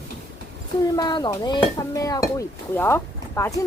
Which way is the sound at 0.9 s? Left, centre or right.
Centre.